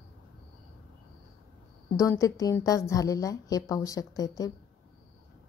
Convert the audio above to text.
2 ते 3 तास झालेला आहे, हे पाहू शकता इथे.